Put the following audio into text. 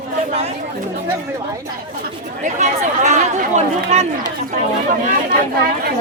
มีความสุข ขอให้ทุกคนทุกท่าน